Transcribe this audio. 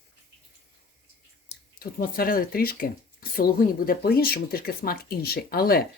Тут моцарели трішки, сулугуні буде по-іншому, трішки смак інший, але.